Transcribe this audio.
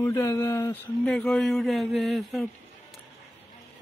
उठा था, संडे को ही उठाते हैं सब।